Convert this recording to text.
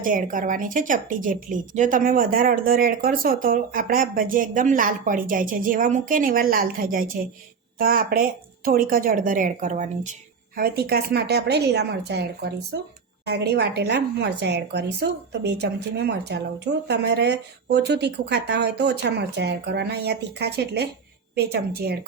Add કરવાની છે, ચપટી જેટલી. જો તમે વધારે હળદર એડ કરશો તો આપણા ભજીયા એકદમ લાલ પડી જાય છે, જેવા મૂકે ને એવા લાલ થઈ જાય છે. તો આપણે થોડીક જ હળદર એડ કરવાની છે. હવે તીખાસ માટે આપણે લીલા મરચાં એડ કરીશું. આગળ વાટેલા મરચાં એડ કરીશું. તો 2 ચમચી મેં મરચાં લઉં છું. તમારે ઓછું તીખું ખાતા હોય તો ઓછા મરચાં એડ કરવાના. અહીંયા તીખા છે એટલે 2 ચમચી એડ.